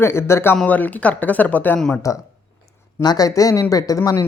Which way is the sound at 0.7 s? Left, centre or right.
Left.